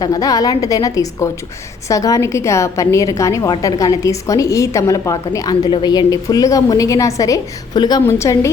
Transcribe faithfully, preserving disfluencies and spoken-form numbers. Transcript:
కదా, అలాంటిదైనా తీసుకోవచ్చు. సగానికి పన్నీర్ కానీ వాటర్ కానీ తీసుకొని ఈ తమలపాకుని అందులో వేయండి. ఫుల్గా మునిగినా సరే ఫుల్గా ముంచండి.